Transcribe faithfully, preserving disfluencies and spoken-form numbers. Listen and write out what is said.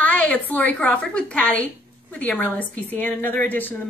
Hi, it's Lori Crawford with Patty with the Amarillo S P C A and another edition of the